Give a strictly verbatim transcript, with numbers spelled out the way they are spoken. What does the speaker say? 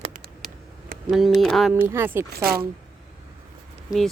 มันมีอ๋อมีห้าสิบซอง มี